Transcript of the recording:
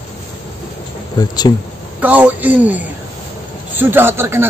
Bajing. Kau ini sudah terkena.